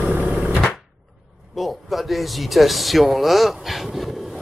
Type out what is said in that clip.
Bon, pas d'hésitation là.